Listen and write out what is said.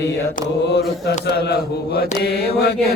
ತೋರುತ ಸಲಹುವ ದೇವಗೆ.